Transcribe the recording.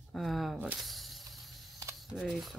Let's see. So